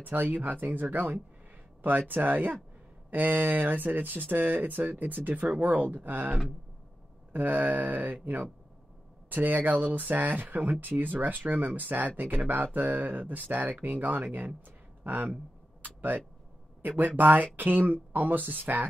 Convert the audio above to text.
Tell you how things are going. But yeah, and I said it's just a different world. You know, today I got a little sad. I went to use the restroom and was sad thinking about the static being gone again. But it went by, it came almost as fast.